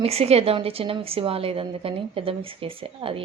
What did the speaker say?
మిక్సీకి వేద్దామంటే చిన్న మిక్సీ బాగాలేదు, అందుకని పెద్ద మిక్సీకి వేసా. అది.